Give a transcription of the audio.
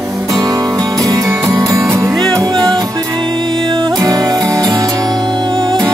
It will be you.